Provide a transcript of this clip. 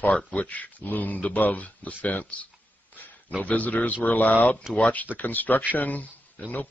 Part which loomed above the fence. No visitors were allowed to watch the construction, and no